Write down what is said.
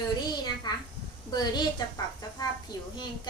อร์รี่นะคะ เบอร์รี่จะปรับสภาพผิวแห้ง